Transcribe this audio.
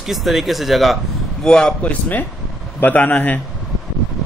किस तरीके से जगा, वो आपको इसमें बताना है।